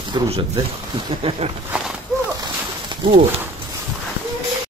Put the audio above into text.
Дружат, да? О!